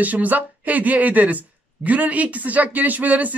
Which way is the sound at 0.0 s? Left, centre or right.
Right.